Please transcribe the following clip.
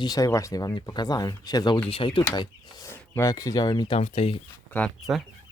Dzisiaj właśnie wam nie pokazałem. Siedzą dzisiaj tutaj. Bo jak siedziały mi tam w tej klatce,